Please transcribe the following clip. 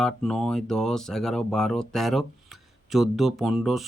8, 9, 10, 11, 12, 13, 14, 15।